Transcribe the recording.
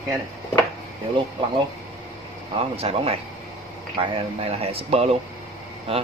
Nghe này, đều luôn, bằng luôn. Đó, mình xài bóng này. Bài này là hệ super luôn.